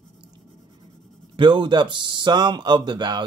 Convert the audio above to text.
Build up some of the value.